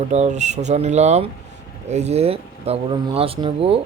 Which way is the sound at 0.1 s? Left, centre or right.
Right.